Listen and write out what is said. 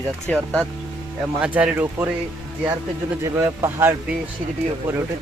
যাচ্ছি, অর্থাৎ মাজারের উপরে জিয়ারতের জন্য যেভাবে পাহাড় বেয়ে সিঁড়ি দিয়ে উপরে উঠে।